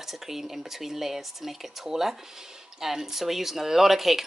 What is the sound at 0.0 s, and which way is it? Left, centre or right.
Speech, centre.